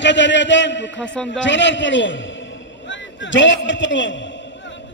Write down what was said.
Qashqadaryodan Bu Kasondan Jalol polvon. Javohir polvon.